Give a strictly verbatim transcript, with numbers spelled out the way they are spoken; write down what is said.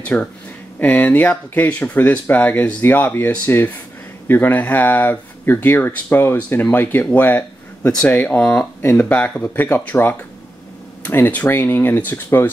And the application for this bag is the obvious. If you're gonna have your gear exposed and it might get wet, let's say uh, in the back of a pickup truck, and it's raining and it's exposed.